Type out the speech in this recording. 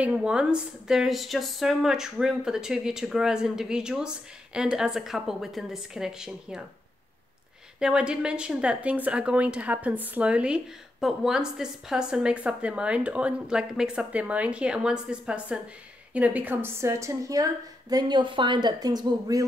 Wands, there is just so much room for the two of you to grow as individuals and as a couple within this connection here. Now, I did mention that things are going to happen slowly, but once this person makes up their mind here, and once this person, you know, becomes certain here, then you'll find that things will